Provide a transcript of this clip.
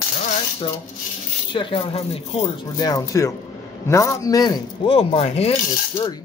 Alright, so check out how many quarters we're down to. Not many. Whoa, my hand is dirty.